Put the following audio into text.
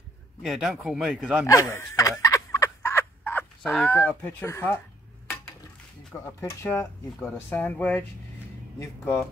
Yeah, don't call me because I'm no expert. So you've got a pitch and putt, you've got a pitcher, you've got a sand wedge, you've got